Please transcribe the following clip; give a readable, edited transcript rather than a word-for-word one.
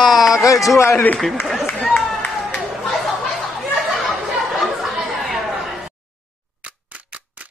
可以出来领。